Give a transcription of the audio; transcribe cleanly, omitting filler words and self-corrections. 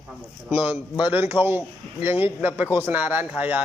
นอนเบอร์เดินคลองอย่างนี้ไปโฆษณาร้านขายยา